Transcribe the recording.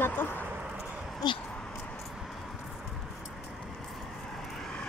Na to.